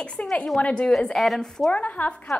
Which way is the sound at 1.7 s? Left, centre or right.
Left.